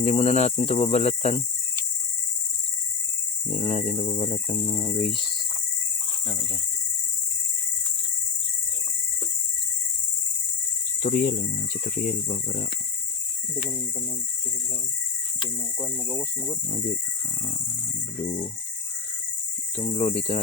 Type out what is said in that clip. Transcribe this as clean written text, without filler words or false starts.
Hindi muna natin to babalatan. Hindi muna natin to babalatan, mga guys. Ano dyan? Tutorial, mga tutorial ba para Hindi mo tanong sa lang. Kay mo kuan mo gawas mo gud. Blue. Itong blue dito.